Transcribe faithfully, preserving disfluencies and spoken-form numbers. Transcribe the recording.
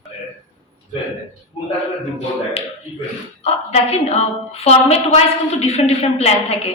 মানে কোনটা আসলে দুর্বল জায়গা টি টোয়েন্টি? আহ, দেখেন, ফরম্যাট ওয়াইজ কিন্তু different different plan থাকে।